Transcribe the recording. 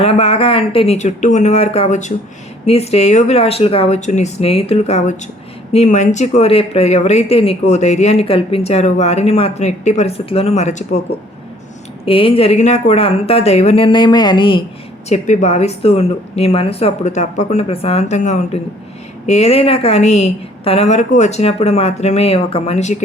చాలా బాగా అంటే నీ చుట్టూ ఉన్నవారు కావచ్చు, నీ శ్రేయోభిలాషులు కావచ్చు, నీ స్నేహితులు కావచ్చు, నీ మంచి కోరే ఎవరైతే నీకు ధైర్యాన్ని కల్పించారో వారిని మాత్రం ఎట్టి పరిస్థితుల్లోనూ మరచిపోకు. ఏం జరిగినా కూడా అంతా దైవ నిర్ణయమే అని చెప్పి భావిస్తూ ఉండు. నీ మనసు అప్పుడు తప్పకుండా ప్రశాంతంగా ఉంటుంది. ఏదైనా కానీ తన వరకు వచ్చినప్పుడు మాత్రమే ఒక మనిషికి.